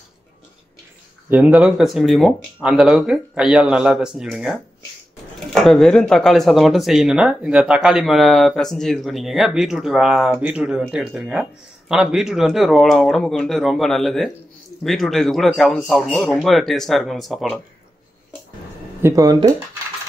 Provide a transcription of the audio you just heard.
எந்த அளவுக்கு பிசைய முடியுமோ அந்த அளவுக்கு கையால் நல்லா பிசைஞ்சு விடுங்க. இப்போ வெறும் தக்காளி சாதம் மட்டும் செய்யணும்னா இந்த தக்காளி பிசைஞ்சு இது பண்ணிக்கோங்க. பீட்ரூட் வந்துட்டு எடுத்துருங்க. ஆனால் பீட்ரூட் வந்துட்டு உடம்புக்கு வந்துட்டு ரொம்ப நல்லது. பீட்ரூட் இது கூட கலந்து சாப்பிடும்போது ரொம்ப டேஸ்ட்டாக இருக்கும் சாப்பாடு. இப்போ வந்துட்டு